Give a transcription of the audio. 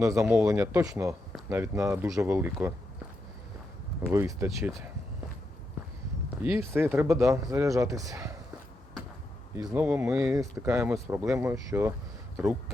Замовлення точно, навіть на дуже велике, вистачить. І все, треба, да, заряджатись. І знову ми стикаємось з проблемою, що руки.